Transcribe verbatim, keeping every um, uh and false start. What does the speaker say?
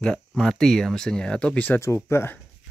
nggak mati ya mesinnya. Atau bisa coba.